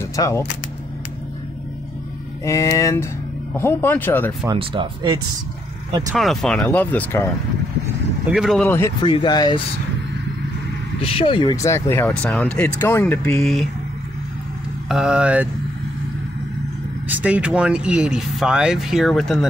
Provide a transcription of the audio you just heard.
A towel. And a whole bunch of other fun stuff. It's a ton of fun. I love this car. I'll give it a little hit for you guys to show you exactly how it sounds. It's going to be stage 1 E85 here within the